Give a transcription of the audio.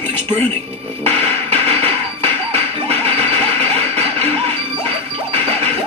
Something's burning.